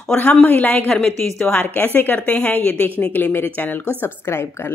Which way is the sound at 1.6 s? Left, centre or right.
Left.